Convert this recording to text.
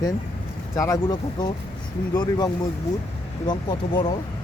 চারাগুলো কত সুন্দর এবং মজবুত এবং কত বড়।